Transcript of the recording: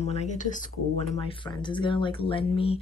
When I get to school, one of my friends is gonna like lend me.